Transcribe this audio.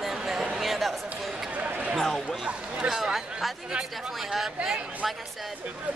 Them that, you know, that was a fluke. Now, what? Oh, I think it's definitely up, and like I said,